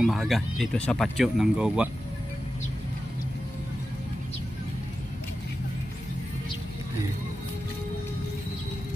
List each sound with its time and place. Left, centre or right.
0.0 s speech: centre